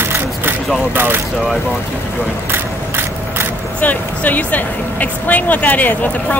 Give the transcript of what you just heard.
What this country's all about, so I volunteered to join. So you said, explain what that is, what the Pro